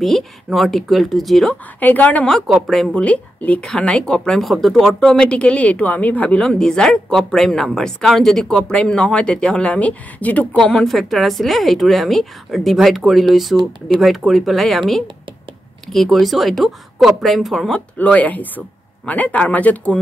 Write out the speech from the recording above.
B not equal to 0। সেইকাৰণে মই কপ্ৰাইম বুলি লিখা নাই। কপ্ৰাইম শব্দটো অট'মেটিকেলি এইটো আমি ভাবি ল'ম these are coprime numbers, কাৰণ যদি কপ্ৰাইম নহয় তেতিয়াহ'লে আমি যিটো কমন ফেক্টৰ আছিলে সেইটোৰে আমি ডিভাইড কৰি লৈছোঁ। ডিভাইড কৰি পেলাই আমি কি কৰিছোঁ, এইটো কপ্ৰাইম ফৰ্মত লৈ আহিছোঁ, মানে তাৰ মাজত কোনো।